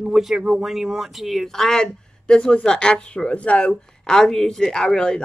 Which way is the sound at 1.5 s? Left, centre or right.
Centre.